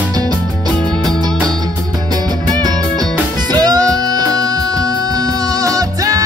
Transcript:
So